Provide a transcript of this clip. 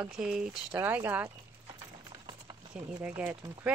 Cage that I got. You can either get it from